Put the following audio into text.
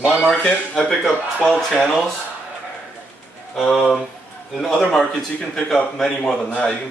My market, I pick up 12 channels. In other markets, you can pick up many more than that. You can